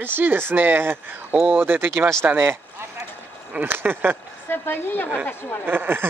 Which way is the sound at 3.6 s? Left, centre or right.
Right.